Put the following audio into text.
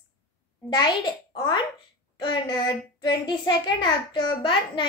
Died on 22nd October.